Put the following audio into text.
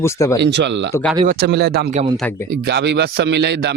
বুঝতে পারে। ইনশাল্লাহ। তো গাভী বাচ্চা মিলায় দাম কেমন থাকবে? গাভী বাচ্চা মিলাই দাম।